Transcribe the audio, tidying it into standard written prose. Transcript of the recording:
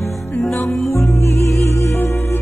Nang muli.